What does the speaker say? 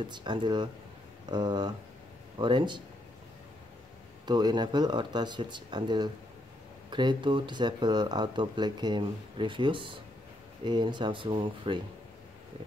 Until orange to enable or touch switch until gray to disable autoplay game previews in Samsung Free.